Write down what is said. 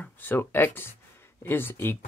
So x is equal